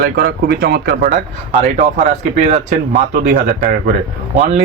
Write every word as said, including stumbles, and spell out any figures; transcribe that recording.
করা খুবই চমৎকার প্রোডাক্ট। আর এটা অফার আজকে পেয়ে যাচ্ছেন মাত্র দুই হাজার টাকা করে অনলি।